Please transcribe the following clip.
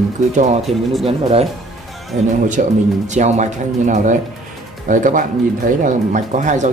Cứ cho thêm cái nút nhấn vào đấy để nó hỗ trợ mình treo mạch hay như nào đấy. Đấy, các bạn nhìn thấy là mạch có hai giao.